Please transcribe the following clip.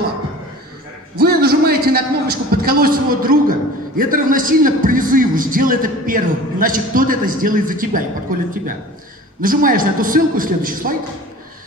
Вы нажимаете на кнопочку «Подколоть своего друга», и это равносильно призыву «Сделай это первым», иначе кто-то это сделает за тебя и подколет тебя. Нажимаешь на эту ссылку, следующий слайд.